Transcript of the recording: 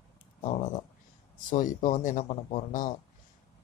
அவ்வளோதான். ஸோ இப்போ வந்து என்ன பண்ண போகிறேன்னா,